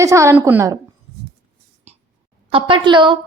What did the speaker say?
చాలనుకున్నారు. అప్పట్లో.